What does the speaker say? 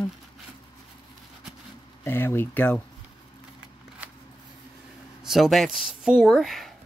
There we go. So that's 4.